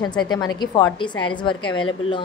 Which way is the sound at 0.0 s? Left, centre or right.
Centre.